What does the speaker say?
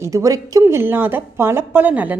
இதுவரைக்கும் இல்லாத பல பல நல்ல.